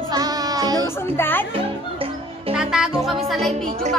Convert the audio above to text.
Sinusundan? Tatago kami sa live video.